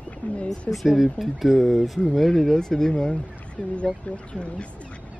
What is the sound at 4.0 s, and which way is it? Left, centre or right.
Speech, left.